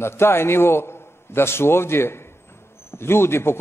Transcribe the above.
Na taj nivo da su ovdje ljudi po